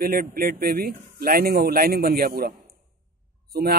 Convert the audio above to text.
Plate पे भी lining बन गया पूरा। सो मैं।